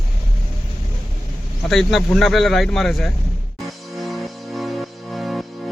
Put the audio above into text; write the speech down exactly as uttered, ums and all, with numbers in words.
आता इथनं पुन्हा आपल्याला राईट मारायचं आहे.